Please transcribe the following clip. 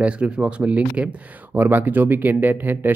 Description box में link है। और बाकी जो भी कैंडिडेट हैं टेस्ट।